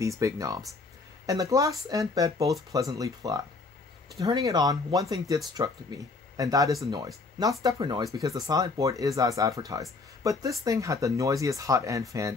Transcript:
These big knobs. And the glass and bed both pleasantly flat. Turning it on, one thing did struck me, and that is the noise. Not stepper noise, because the Silentboard is as advertised, but this thing had the noisiest hot end fan.